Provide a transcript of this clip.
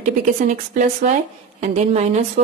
Multiplication x plus y and then minus 4.